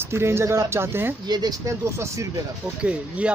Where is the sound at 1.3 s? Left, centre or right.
Right.